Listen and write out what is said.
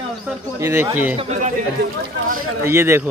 ये देखिए, ये देखो।